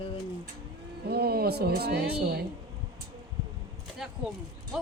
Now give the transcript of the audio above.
โอ้สวยสวยสวย เสื้อคลุม